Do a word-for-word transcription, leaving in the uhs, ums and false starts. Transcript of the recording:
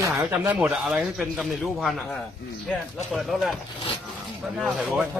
หายจำได้หมดอะอะไรที่เป็นตำหนิรูปพรรณอ่ะ เนี่ยเราเปิดรถแล้ว ถ่ายรูปไว้